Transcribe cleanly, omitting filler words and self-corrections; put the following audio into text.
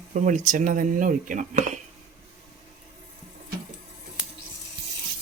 അപ്പം വെളിച്ചെണ്ണ തന്നെ ഒഴിക്കണം.